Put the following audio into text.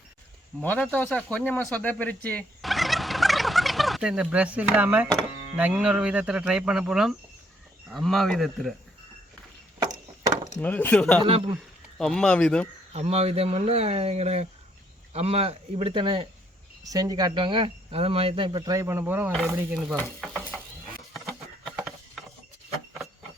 மொதல் தோசை கொஞ்சமாக சொதப்பிருச்சு. இந்த ப்ரெஷ் இல்லாமல் நான் இன்னொரு விதத்தில் ட்ரை பண்ண போகிறோம். அம்மா விதத்தில். இதெல்லாம் அம்மா விதம். அம்மா விதம்னு எங்களோட அம்மா இப்படித்தானே செஞ்சு காட்டுவாங்க. அதை மாதிரி தான் இப்போ ட்ரை பண்ண போகிறோம். அதை எப்படி பார்ப்போம்.